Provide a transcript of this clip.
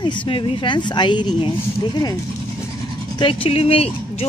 इसमें भी फ्रेंड्स आ ही रही हैं, देख रहे हैं। तो एक्चुअली में जो